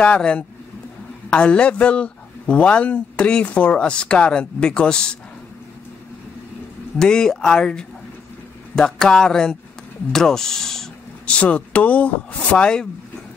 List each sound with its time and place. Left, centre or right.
0.0 s speech: centre
7.0 s a sound: centre
11.2 s speech: centre